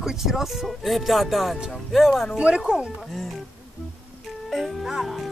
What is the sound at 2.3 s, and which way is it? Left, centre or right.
Speech, centre.